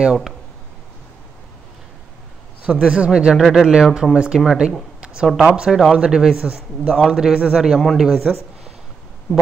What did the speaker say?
Layout. So this is my generated layout from my schematic. So top side all the devices are M1 devices.